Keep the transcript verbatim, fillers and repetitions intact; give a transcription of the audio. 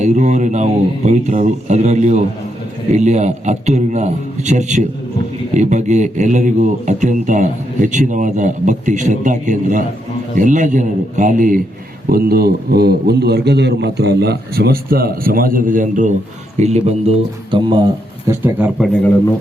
ಇರುವವರೇ ನಾವು ಪವಿತ್ರರು. ಅದರಲ್ಲಿಯೂ ಇಲ್ಲಿಯ ಅತ್ತೂರಿನ ಚರ್ಚ್ ಈ ಬಗ್ಗೆ ಎಲ್ಲರಿಗೂ ಅತ್ಯಂತ ಹೆಚ್ಚಿನವಾದ ಭಕ್ತಿ ಶ್ರದ್ಧಾ ಕೇಂದ್ರ. ಎಲ್ಲ ಜನರು, ಖಾಲಿ ಒಂದು ಒಂದು ವರ್ಗದವರು ಮಾತ್ರ ಅಲ್ಲ, ಸಮಸ್ತ ಸಮಾಜದ ಜನರು ಇಲ್ಲಿ ಬಂದು ತಮ್ಮ ಕಷ್ಟ ಕಾರ್ಪಣ್ಯಗಳನ್ನು.